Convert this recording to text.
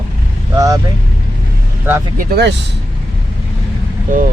Grabe. Traffic dito, guys. So,